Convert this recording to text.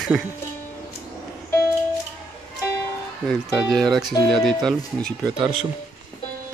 El taller de accesibilidad digital, municipio de Tarso.